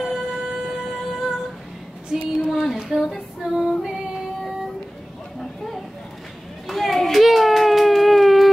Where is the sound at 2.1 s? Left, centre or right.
Centre.